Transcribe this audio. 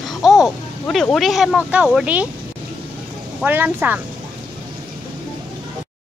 우리 오리 해먹을까? 오리? 월남쌈.